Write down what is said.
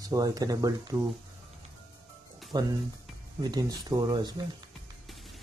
So I can able to open within store as well.